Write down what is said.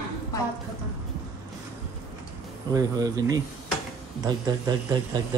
बात खत्म। ओए होए विनी, धक धक धक धक धक।